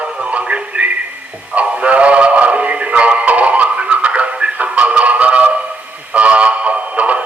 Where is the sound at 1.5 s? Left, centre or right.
Right.